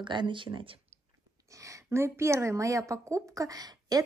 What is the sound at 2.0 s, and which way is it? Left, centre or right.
Speech, right.